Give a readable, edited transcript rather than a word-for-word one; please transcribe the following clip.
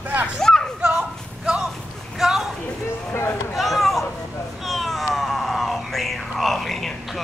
Go, go, go, go! Oh man, oh man.